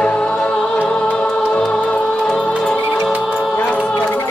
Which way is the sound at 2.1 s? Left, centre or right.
Centre.